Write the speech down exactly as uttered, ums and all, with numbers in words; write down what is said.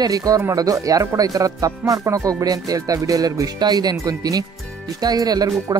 Recover ಮಾಡೋದು. ಯಾರು ಕೂಡ ಈ ಥರ ತಪ್ಪು ಮಾಡ್ಕೊಳಕ್ ಹೋಗ್ಬಿಡಿ ಅಂತ ಹೇಳ್ತಾ ವಿಡಿಯೋ ಎಲ್ಲರಿಗೂ ಇಷ್ಟ ಆಗಿದೆ ಅನ್ಕೊಂತೀನಿ. ಇಷ್ಟ ಆಗಿದ್ರೆ ಎಲ್ಲರಿಗೂ ಕೂಡ.